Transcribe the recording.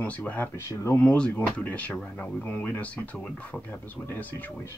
Gonna see what happens. Shit, Lil Mosey going through that shit right now. We're gonna wait and see to what the fuck happens with that situation.